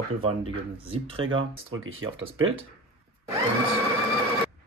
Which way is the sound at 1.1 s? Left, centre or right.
Right.